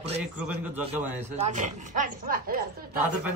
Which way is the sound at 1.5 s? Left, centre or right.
Right.